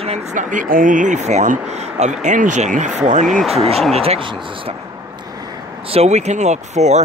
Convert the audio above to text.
And it's not the only form of engine for an intrusion detection system. So we can look for